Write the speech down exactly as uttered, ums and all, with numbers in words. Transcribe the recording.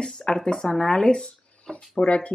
Artesanales. Por aquí.